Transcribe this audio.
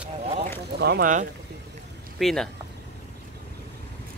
Có mà. Pin à?